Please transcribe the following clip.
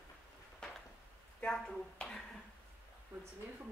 Teatru. Mulțumim.